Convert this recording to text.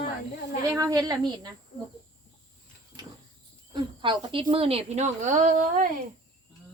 เดี๋ยวได้เขาเห็นละมีดนะ เขากระติดมือเนี่ยพี่น้องเอ้ย